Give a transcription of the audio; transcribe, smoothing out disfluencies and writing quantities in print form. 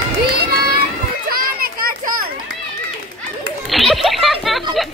વિરલ, પૂજા અને કાજલ.